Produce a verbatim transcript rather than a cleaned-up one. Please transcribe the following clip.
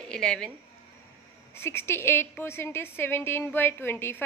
eleven. sixty-eight percent is seventeen by twenty-five.